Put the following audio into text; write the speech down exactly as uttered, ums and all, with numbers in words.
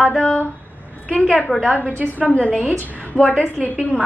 Other skincare product, which is from Laneige Water Sleeping Mask.